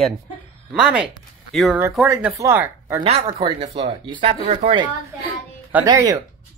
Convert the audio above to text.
Mommy, you were recording the floor, or not recording the floor. You stopped the recording. Daddy. How dare you?